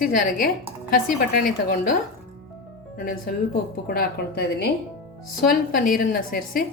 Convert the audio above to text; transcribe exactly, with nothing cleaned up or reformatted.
ಜಾರಿಗೆ ಹಸಿ ಬಟಾಣಿ ತಗೊಂಡು ನೋಡಿ, ಒಂದು ಸ್ವಲ್ಪ ಉಪ್ಪು ಕೂಡ ಹಾಕ್ಕೊಳ್ತಾ ಇದ್ದೀನಿ. ಸ್ವಲ್ಪ ನೀರನ್ನು ಸೇರಿಸಿ.